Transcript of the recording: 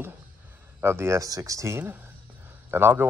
Of the S16, and I'll go